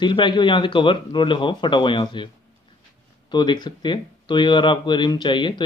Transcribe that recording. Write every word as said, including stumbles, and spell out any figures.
Seal pack है, यहाँ से कवर और लिफाफा फटा हुआ है यहाँ से, तो देख सकते हैं। तो ये अगर आपको रिम चाहिए तो।